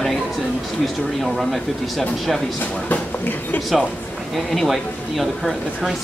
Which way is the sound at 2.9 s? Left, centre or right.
Left.